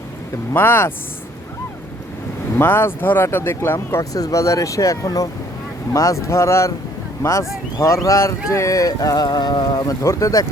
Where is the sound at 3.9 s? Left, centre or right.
Left.